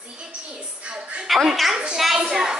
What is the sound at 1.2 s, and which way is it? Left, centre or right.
A woman's voice, centre.